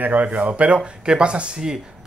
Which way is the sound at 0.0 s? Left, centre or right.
Right.